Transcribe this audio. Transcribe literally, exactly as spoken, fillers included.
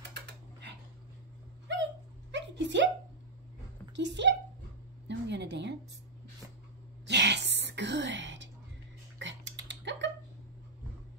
All right. Okay, okay, can you see it? Can you see it? No, you're gonna dance? Yes, good. Good. Come, come.